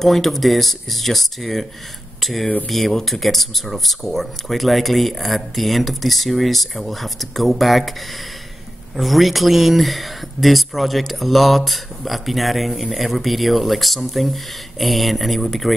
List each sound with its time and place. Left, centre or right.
0.0 s speech: centre
8.9 s speech: centre